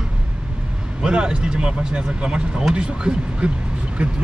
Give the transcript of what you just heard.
Bă, da, știi ce mă fascinează la mașina asta? O, tu cât.